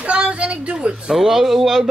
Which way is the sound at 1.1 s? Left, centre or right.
Centre.